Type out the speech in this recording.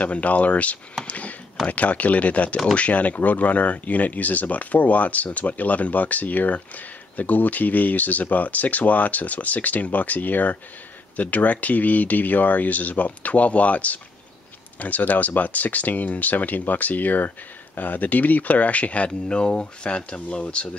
$7. I calculated that the Oceanic Roadrunner unit uses about 4 watts, and it's about 11 bucks a year. The Google TV uses about 6 watts, so it's about 16 bucks a year. The DirecTV DVR uses about 12 watts, and so that was about 16, 17 bucks a year. The DVD player actually had no phantom load, so